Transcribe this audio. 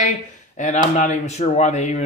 And I'm not even sure why they even